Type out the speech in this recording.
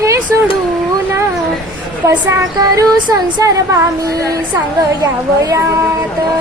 हे सोडून, कसा करू संसार बामी सांग या वयात.